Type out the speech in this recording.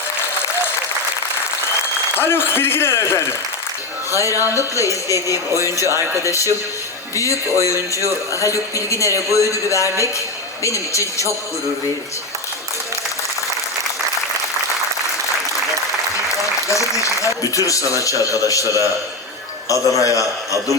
Haluk Bilginer efendim. Hayranlıkla izlediğim oyuncu arkadaşım, büyük oyuncu Haluk Bilginer'e bu ödülü vermek benim için çok gurur verici. Bütün sanatçı arkadaşlara, Adana'ya, Abdül